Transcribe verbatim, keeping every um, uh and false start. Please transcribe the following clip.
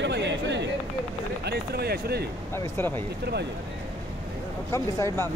अरे इस तरफ आइए ऐश्वर्या जी। मैम इस तरफ आइए। इस तरफ आइए। Come this side ma'am.